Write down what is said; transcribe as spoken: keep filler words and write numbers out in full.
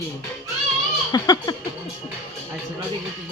আজ সকাল থেকে।